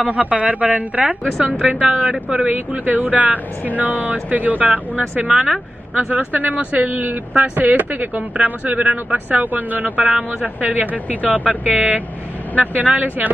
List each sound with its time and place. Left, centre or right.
0.0 s speech: right
2.7 s a woman's voice: right
5.3 s speech: centre
5.9 s a woman's voice: right